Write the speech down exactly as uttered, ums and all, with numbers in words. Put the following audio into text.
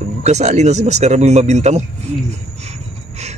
Kasali na si Mascara Boy mabinta mo. Mm.